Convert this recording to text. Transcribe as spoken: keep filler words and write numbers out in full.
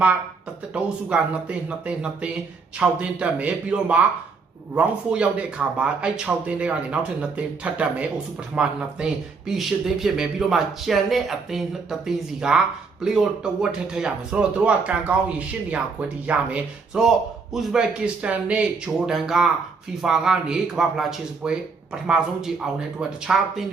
တတုံးစုကနှစ်သင်းနှစ်သင်းနှစ်သင်းခြောက်သင်းတက်မယ်ပြီးတော့မှ round လေးရောက်တဲ့အခါမှာအဲ့ခြောက်သင်းတဲကနေနောက်ထပ်နှစ်သင်းထပ်တက်မယ်အုပ်စုပထမနှစ်သင်းပြီးရှစ်သင်းဖြစ်မယ်ပြီးတော့မှကျန်တဲ့အသင်းတစ်သင်းစီက play off တဝက်ထက်ထက်ရမယ်ဆိုတော့သူတို့ကကံကောင်းရင်ရှစ်နေရာခွဲတိရမယ်ဆိုတော့ Uzbekistan နဲ့ Jordan က FIFA ကနေကမ္ဘာဖလားခြေစစ်ပွဲပထမဆုံးကြိမ်အောင်တဲ့အတွက်တခြားအသင်း။